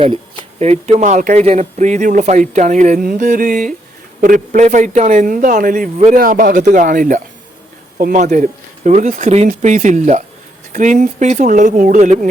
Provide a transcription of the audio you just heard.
ഏറ്റവും ആൾക്കാർ ജനപ്രീതിയുള്ള ഫൈറ്റ് ആണെങ്കിൽ, എന്തൊരു റിപ്ലൈ ഫൈറ്റാണ്, എന്താണെങ്കിലും ഇവർ ആ ഭാഗത്ത് കാണില്ല. ഒന്നാമത്തെ കാര്യം, ഇവർക്ക് സ്ക്രീൻ സ്പേസ് ഇല്ല. സ്ക്രീൻ സ്പേസ് ഉള്ളത് കൂടുതലും.